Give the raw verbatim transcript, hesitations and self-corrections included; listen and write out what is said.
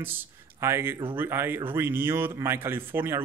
I, re- I renewed my California.